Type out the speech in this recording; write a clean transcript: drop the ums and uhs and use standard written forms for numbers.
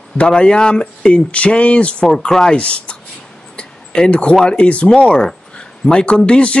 that I am in chains for Christ. And what is more, my condition